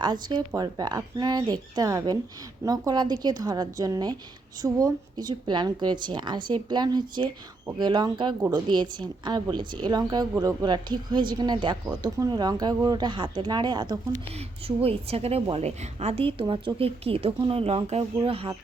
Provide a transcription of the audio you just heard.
আজকের পর্বে আপনারা দেখতে পাবেন নকল আদিকে ধরার জন্যে শুভ কিছু প্ল্যান করেছে, আর সেই প্ল্যান হচ্ছে ওকে লঙ্কার গুঁড়ো দিয়েছে আর বলেছে এই লঙ্কার গুঁড়োগুলো ঠিক হয়েছে কিনা দেখো। তখন ওই লঙ্কার গুঁড়োটা হাতে নাড়ে আর তখন শুভ ইচ্ছা করে বলে, আদি তোমার চোখে কী? তখন ওই লঙ্কার গুঁড়ো হাত।